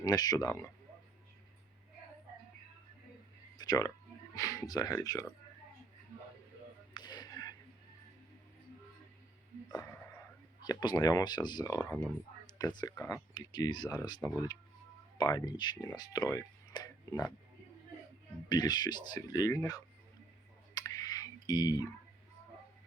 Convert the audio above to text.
Нещодавно. Вчора. Взагалі вчора. Я познайомився з органом ТЦК, який зараз наводить панічні настрої на більшість цивільних. І